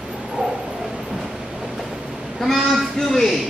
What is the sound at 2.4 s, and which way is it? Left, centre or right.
Speech, centre.